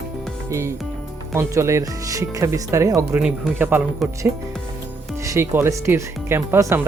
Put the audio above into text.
এই অঞ্চলের শিক্ষা বিস্তারে অগ্রণী ভূমিকা পালন করছে। সেই কলেজটির ক্যাম্পাস আমরা।